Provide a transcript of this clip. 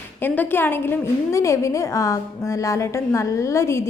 എന്തൊക്കെയാണെങ്കിലും ഇന്ന് നെവിന് ലാലേട്ടൻ നല്ല രീതിയിൽ.